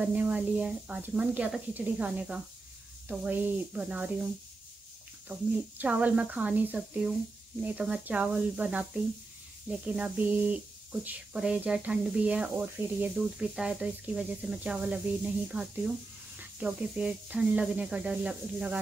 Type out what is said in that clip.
बनने वाली है। आज मन किया था खिचड़ी खाने का, तो वही बना रही हूँ। तो चावल मैं खा नहीं सकती हूँ, नहीं तो मैं चावल बनाती, लेकिन अभी कुछ परहेज है, ठंड भी है और फिर ये दूध पीता है, तो इसकी वजह से मैं चावल अभी नहीं खाती हूँ, क्योंकि फिर ठंड लगने का डर लगा।